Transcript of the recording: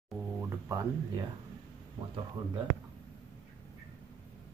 Depan ya, motor Honda.